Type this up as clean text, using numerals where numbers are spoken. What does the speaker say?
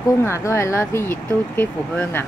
箍牙都係啦，啲熱都幾乎佢個牙。